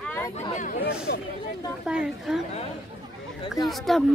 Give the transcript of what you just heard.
Parkha. Khuistam.